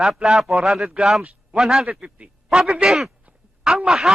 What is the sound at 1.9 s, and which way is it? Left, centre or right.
A man's voice, right.